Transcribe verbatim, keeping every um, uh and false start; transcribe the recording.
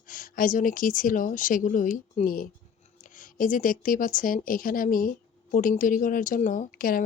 আয়োজনে কী ছিল সেগুলোই নিয়ে। এই যে দেখতেই পাচ্ছেন, এখানে আমি পুডিং তৈরি করার জন্য ক্যারামেল।